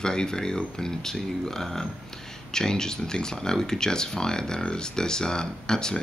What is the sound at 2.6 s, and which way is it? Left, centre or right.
Speech, centre.